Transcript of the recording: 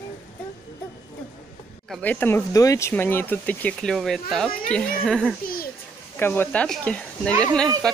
Это мы в Дойчмане, и тут такие клевые тапки. Кого тапки? Наверное,